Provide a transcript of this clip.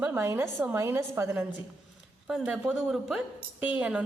Minus, so -15. இப்போ இந்த பொது உறுப்பு டிஎன்.